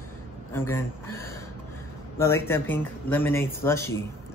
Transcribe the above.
I'm gonna. I like that pink lemonade slushie.